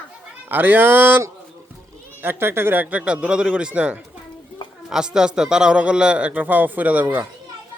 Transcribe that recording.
আরিয়ান, একটা একটা করে, একটা একটা, দৌড়াদৌড়ি করিস না, আস্তে আস্তে, তাড়াহুড়া করলে একটা পা ফুরে যাবো গা।